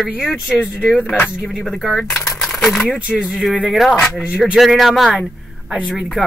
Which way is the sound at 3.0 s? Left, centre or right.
Centre.